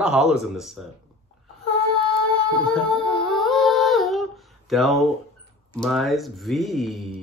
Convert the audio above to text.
Holos in this set. Dhelmise V.